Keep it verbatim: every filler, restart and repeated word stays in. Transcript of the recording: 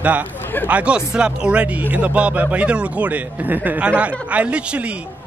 That I got slapped already in the barber, but he didn't record it. And I, I literally.